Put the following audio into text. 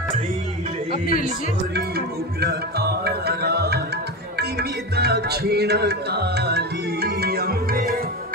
अपनी ले लीजिए। उग्रतारा तिमी दक्षिण काली अम्बे।